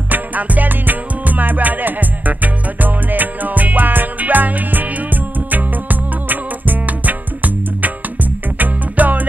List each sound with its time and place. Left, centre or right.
0.1 s music: right